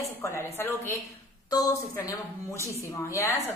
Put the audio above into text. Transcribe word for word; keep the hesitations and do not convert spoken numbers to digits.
Escolares, algo que todos extrañamos muchísimo, yes?